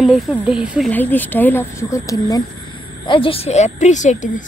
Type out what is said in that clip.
And if you like the style of sugarcane, then I just appreciate this.